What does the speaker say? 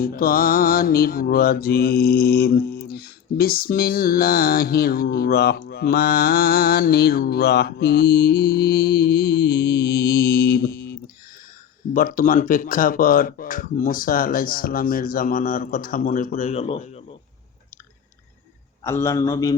শাইতানির রাজিম। বিসমিল্লাহির রহমানির রহিম। বর্তমান প্রেক্ষাপট মুসা আলাইহিস সালামের জামানার কথা মনে পড়ে গেল। আল্লাহর নবী।